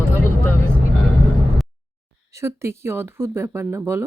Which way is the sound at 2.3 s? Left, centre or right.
Right.